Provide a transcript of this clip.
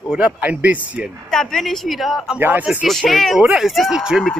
Oder? Ein bisschen. Da bin ich wieder am Ort des Ja, es ist so schön. Geschehens. Oder? Ist das nicht schön mit